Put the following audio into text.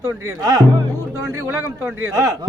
தோன்றியது, ஊர் தோன்றி உலகம் தோன்றியது.